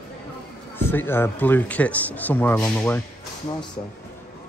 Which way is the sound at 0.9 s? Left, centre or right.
Centre.